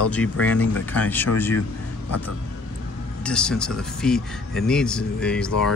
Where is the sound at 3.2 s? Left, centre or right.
Centre.